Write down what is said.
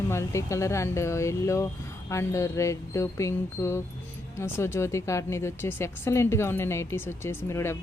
Multi colour and yellow and red, pink. So Jyothi cotton ఇది వచ్చేసి ఎక్సలెంట్గా ఉన్నాయి నైటీస్ వచ్చేసి. మీరు కూడా.